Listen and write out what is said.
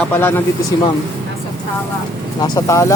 Pala nandito si ma'am. Nasa Tala. Nasa Tala.